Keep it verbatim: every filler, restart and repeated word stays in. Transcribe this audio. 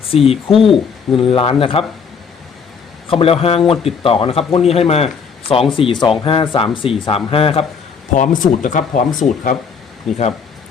สี่คู่เงินล้านนะครับ เข้ามาแล้ว ห้างวดติดต่อกันนะครับงวดนี้ให้มา สอง สี่ สอง ห้า สาม สี่ สาม ห้า ครับ พร้อมสูตรนะครับ พร้อมสูตรครับนี่ครับ